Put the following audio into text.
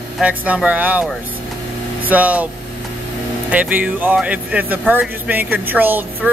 X number of hours. So if the purge is being controlled through